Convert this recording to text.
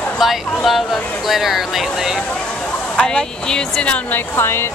Light love of glitter lately. I used it on my client.